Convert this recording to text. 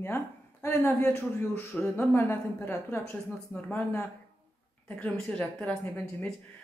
Dnia, ale na wieczór już normalna temperatura, przez noc normalna. Także myślę, że jak teraz nie będzie mieć,